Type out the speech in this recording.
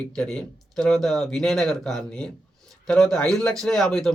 Victory, తర్వాత Vinay Nagar colony, తర్వాత 5,59,000.